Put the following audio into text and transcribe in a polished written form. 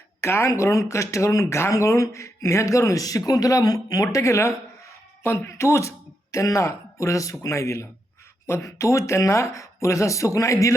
काम करून, कष्ट करून, घाम गळून, मेहनत करून, शिकून तुला मोठं केलं, पण तूच त्यांना पुरेसं सुख नाही दिलं, पण तूच त्यांना पुरेसं सुख नाही दिलं.